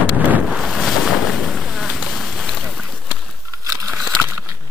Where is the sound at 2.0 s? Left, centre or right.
Centre.